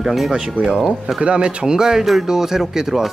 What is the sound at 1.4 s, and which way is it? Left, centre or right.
Speech, centre.